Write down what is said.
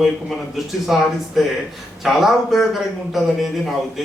వైపు మనం దృష్టి సారిస్తే చాలా ఉపయోగకరంగా ఉంటుంది అనేది నా ఉద్దేశం.